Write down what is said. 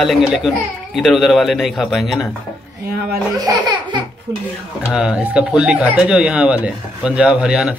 लेंगे, लेकिन इधर उधर वाले नहीं खा पाएंगे ना। यहाँ वाले फुल्ली। हाँ, इसका फुल्ली खाते हैं जो यहाँ वाले, पंजाब हरियाणा।